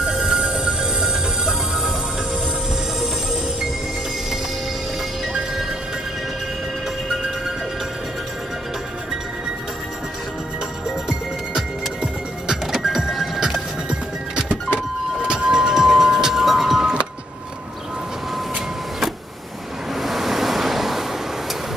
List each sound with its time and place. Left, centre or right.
0.0 s music: centre
11.5 s music: right
13.8 s music: right; by 16.8 s centre
20.0 s waves: centre